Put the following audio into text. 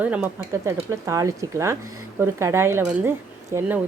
நம்ம பக்கத்து அடுப்பில் தாளிச்சிக்கலாம். ஒரு கடாயில் வந்து எண்ணெய்.